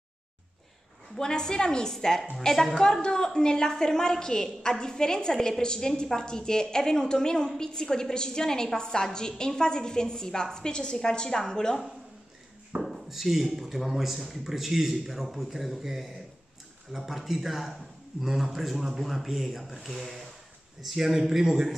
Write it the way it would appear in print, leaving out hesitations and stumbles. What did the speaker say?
Buonasera mister, è Buonasera. D'accordo nell'affermare che, a differenza delle precedenti partite, è venuto meno un pizzico di precisione nei passaggi e in fase difensiva, specie sui calci d'angolo? Sì, potevamo essere più precisi, però poi credo che la partita non ha preso una buona piega perché sia nel primo che